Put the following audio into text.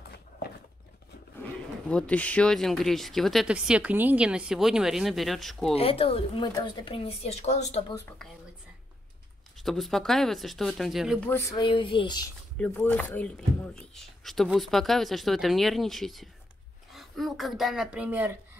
Вот еще один греческий. Вот это все книги на сегодня Марина берет в школу. Это мы должны принести в школу, чтобы успокаиваться. Чтобы успокаиваться, что вы там делаете? Любую свою вещь. Любую свою любимую вещь. Чтобы успокаиваться, что вы там нервничаете? Ну, когда, например,